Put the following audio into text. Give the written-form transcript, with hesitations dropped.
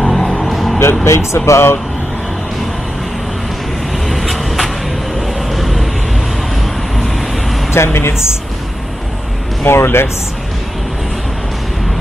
That takes about 10 minutes, more or less.